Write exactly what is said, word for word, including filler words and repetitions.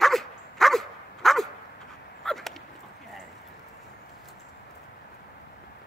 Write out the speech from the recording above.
Okay.